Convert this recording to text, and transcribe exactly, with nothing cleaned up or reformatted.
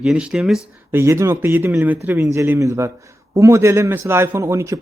Genişliğimiz ve yedi nokta yedi milimetre bir inceliğimiz var. Bu modele mesela iPhone on iki.